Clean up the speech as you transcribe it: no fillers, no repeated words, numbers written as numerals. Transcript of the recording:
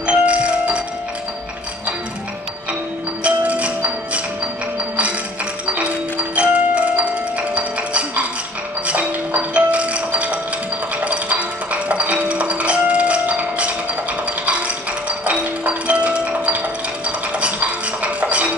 (no speech)